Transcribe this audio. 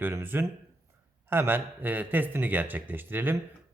Hemen testini gerçekleştirelim.